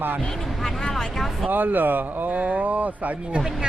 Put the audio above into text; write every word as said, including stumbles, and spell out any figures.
มาณ นี้หนึ่งพันห้าร้อยเก้าสิบ อ๋อเหรออ๋อสายมู เป็นง